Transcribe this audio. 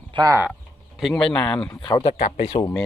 ถ้าทิ้งไว้นานเขาจะกลับไปสู่เม